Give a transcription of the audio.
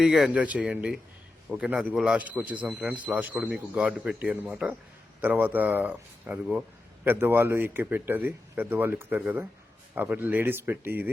ఫ్రీగా ఎంజాయ్ చేయండి, ఓకేనా. అదిగో లాస్ట్కి వచ్చేసాం ఫ్రెండ్స్. లాస్ట్ కూడా మీకు గార్డు పెట్టి అనమాట. తర్వాత అదిగో పెద్దవాళ్ళు ఎక్కే పెట్టి, అది పెద్దవాళ్ళు ఎక్కుతారు కదా, ఆ పెట్టి లేడీస్ పెట్టి ఇది.